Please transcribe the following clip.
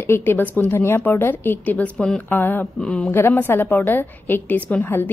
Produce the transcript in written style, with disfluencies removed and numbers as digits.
1 tablespoon धनिया powder, 1 tablespoon गरम मसाला powder, 1 teaspoon हल्दी।